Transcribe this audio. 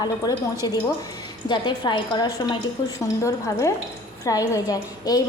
ভালো করে পৌঁছে দিব, যাতে ফ্রাই করার সময়টি খুব সুন্দরভাবে ফ্রাই হয়ে যায়। এই।